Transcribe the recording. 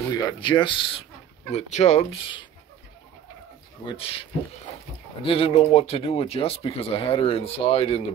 We got Jess with Chubbs, which I didn't know what to do with Jess because I had her inside in the